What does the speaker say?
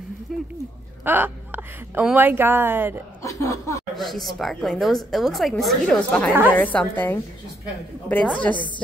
Oh my God. She's sparkling. It looks like mosquitoes behind her or something. But it's just